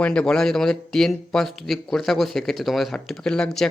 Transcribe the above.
পয়েন্টে বলা হয় তোমাদের 10 পাস যদি করে থাকো, সেক্ষেত্রে তোমাদের সার্টিফিকেট লাগছে।